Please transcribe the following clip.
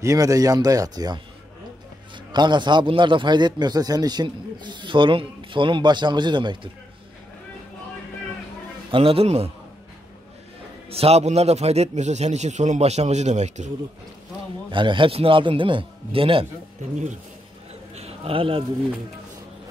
Yeme de yanda yat ya. Kanka sağ bunlar da fayda etmiyorsa senin için sorun sonun başlangıcı demektir. Anladın mı? Sağ bunlar da fayda etmiyorsa senin için sonun başlangıcı demektir. Doğru. Yani hepsinden aldın değil mi? Dene. Deniyorum. Hala duruyorum.